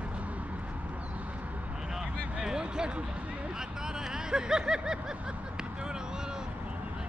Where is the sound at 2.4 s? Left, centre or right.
Centre.